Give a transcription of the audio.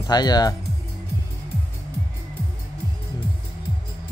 Thấy chưa?